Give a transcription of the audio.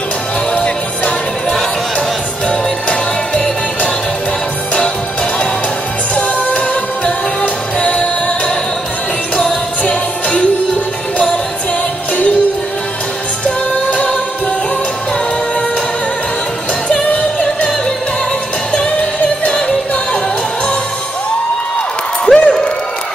Stop right now. We wanna thank you, wanna thank you. Stop right now. Thank you very much, thank you very much.